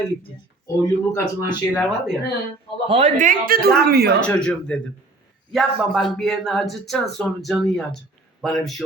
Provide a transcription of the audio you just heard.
Gittik. O yumruk atılan şeyler var ya. Hı, Allah Hayır, denk de durmuyor. Yapma çocuğum dedim. Yapma bak, bir yerine acıtacaksın sonra canın yanacak. Bana bir şey.